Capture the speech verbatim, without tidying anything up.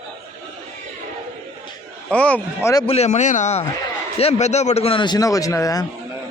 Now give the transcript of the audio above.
ఓ అరే పులి మనయేనా? ఏం పెద్ద పట్టుకున్నాను, చిన్నగా వచ్చినావే?